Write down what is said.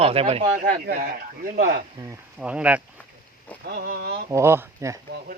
ออกใส่บ่นี่ บ่ท่านก็ยินบ่ ออกทางดัก โอ้เนี่ย บอกเพิ่น